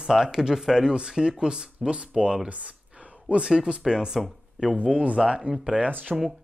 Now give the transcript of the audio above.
Que difere os ricos dos pobres. Os ricos pensam: eu vou usar empréstimo.